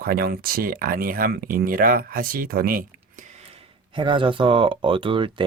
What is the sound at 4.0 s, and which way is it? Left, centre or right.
Speech, centre.